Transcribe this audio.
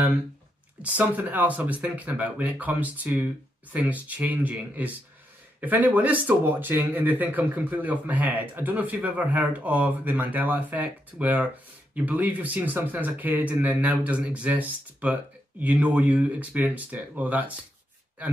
Something else I was thinking about when it comes to things changing is, if anyone is still watching and they think I'm completely off my head, I don't know if you've ever heard of the Mandela effect, where you believe you've seen something as a kid and then now it doesn't exist, but you know you experienced it. Well, that's